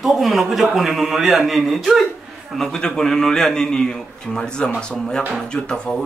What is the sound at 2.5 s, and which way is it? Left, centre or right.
A man's voice, centre.